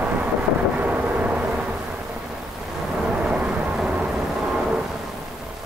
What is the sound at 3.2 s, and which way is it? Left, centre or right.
Vehicle, centre.